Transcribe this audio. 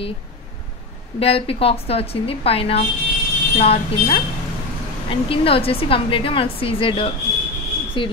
Del పికాక్స్తో వచ్చింది పైన flower కింద. అండ్ కింద వచ్చేసి కంప్లీట్గా మనకు సీజెడ్.